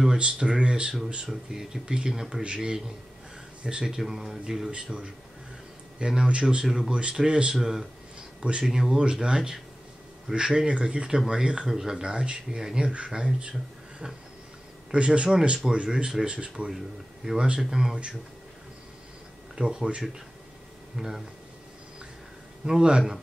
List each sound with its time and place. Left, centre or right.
0.2 s speech: centre
5.9 s speech: centre
6.9 s speech: right
7.5 s speech: centre
8.4 s speech: right
8.6 s speech: centre
16.7 s speech: centre
19.5 s speech: centre
22.7 s speech: centre